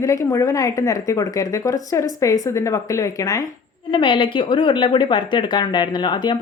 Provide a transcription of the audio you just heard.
ഇതിലേക്ക് മുഴുവനായിട്ട് നിരത്തി കൊടുക്കരുത്, കുറച്ചൊരു സ്പേസ് ഇതിന്റെ വക്കിൽ വെക്കണേ. ഇതിന്റെ മേലേക്ക് ഒരു ഉരുള കൂടി പരത്തിയെടുക്കാനുണ്ടായിരുന്നല്ലോ, അത് ഞാൻ